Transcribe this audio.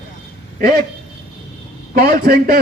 एक call centre.